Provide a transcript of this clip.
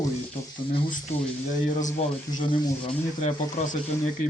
тобто не густої. Я її розбавити вже не можу. А мені треба покрасити он який.